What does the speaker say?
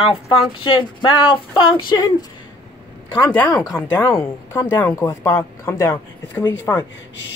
Malfunction! Malfunction! Calm down, calm down, calm down, Questbot, calm down. It's gonna be fine.